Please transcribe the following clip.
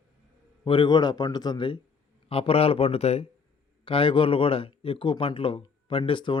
వరి కూడా పండుతుంది, అపరాలు పండుతాయి, కాయగూరలు కూడా ఎక్కువ పంటలు పండిస్తూ.